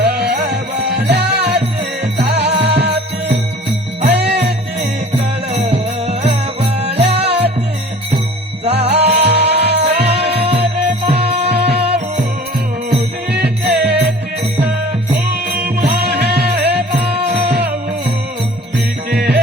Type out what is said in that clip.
कळवळ्याची जाती, ऐती कळवळ्याची जाती. माऊलीचे चित्त, माऊलीचे.